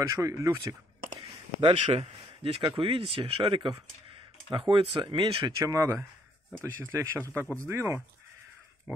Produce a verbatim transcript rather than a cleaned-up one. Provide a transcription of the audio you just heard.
Большой люфтик. Дальше, здесь, как вы видите, шариков находится меньше, чем надо. Да, то есть, если я их сейчас вот так вот сдвину,